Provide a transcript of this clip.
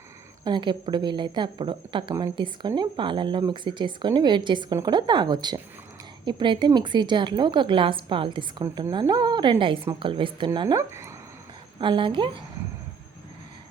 మనకి ఎప్పుడు వీలైతే అప్పుడు టక్కమని తీసుకొని పాలల్లో మిక్సీ చేసుకొని వేడి చేసుకొని కూడా తాగొచ్చు. ఇప్పుడైతే మిక్సీ జార్లో ఒక గ్లాస్ పాలు తీసుకుంటున్నాను, 2 ఐస్ ముక్కలు వేస్తున్నాను. అలాగే.